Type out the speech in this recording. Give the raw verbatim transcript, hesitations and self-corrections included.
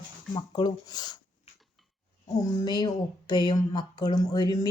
മക്കളും ഉമ്മയും ഉപ്പയും മക്കളും ഒരുമിച്ച്.